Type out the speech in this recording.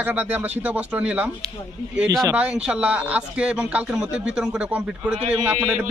টাকাটা দিয়ে আমরা শীতবস্ত্র নিলাম। এটা আমরা ইনশাল্লাহ আজকে এবং কালকের মধ্যে বিতরণ করে কমপ্লিট করে দেবো এবং আপনারা এটা।